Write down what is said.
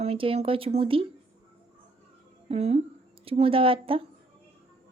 আমি এরকম করে চুমু দিই। চুমু দাও একটা।